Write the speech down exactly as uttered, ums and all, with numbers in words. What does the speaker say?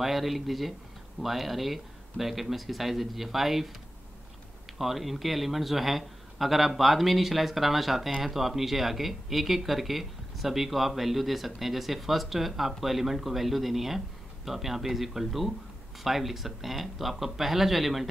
Y अरे लिख दीजिए, वाई अरे ब्रैकेट में इसकी साइज़ दे दीजिए फाइव। और इनके एलिमेंट्स जो हैं अगर आप बाद में इनिशियलाइज़ कराना चाहते हैं तो आप नीचे आके एक एक करके सभी को आप वैल्यू दे सकते हैं। जैसे फर्स्ट आपको एलिमेंट को वैल्यू देनी है तो आप यहाँ पे is equal to five लिख सकते हैं। तो आपका पहला जो एलिमेंट।